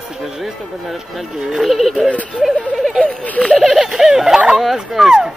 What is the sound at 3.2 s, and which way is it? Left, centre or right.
Speech, left.